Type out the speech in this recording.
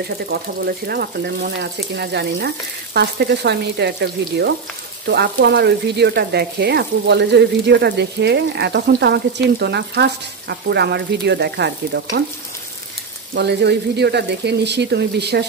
সাথে কথা বলেছিলাম, আপনাদের মনে আছে কিনা জানি না, 5 থেকে 6 মিনিটের একটা ভিডিও। তো আপু আমার ওই ভিডিওটা দেখে, আপু বলে যে ওই ভিডিওটা দেখে, তখন তো আমাকে চিনতো না, ফার্স্ট আপুর আমার ভিডিও দেখা আর কি, তখন বলে যে ওই ভিডিওটা দেখে নিশি তুমি বিশ্বাস